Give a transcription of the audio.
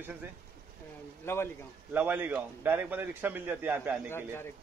से? लवाली गांव। लवाली गांव। डायरेक्ट मतलब रिक्शा मिल जाती है यहाँ पे आने के लिए। डायरेक्ट।